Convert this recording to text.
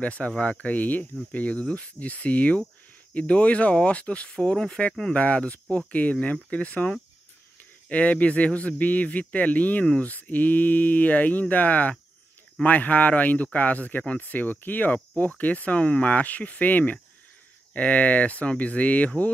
Essa vaca aí, no período de cio, e dois oócitos foram fecundados. Por quê, né? Porque eles são bezerros bivitelinos, e ainda mais raro ainda o caso que aconteceu aqui, ó, porque são macho e fêmea. São bezerros.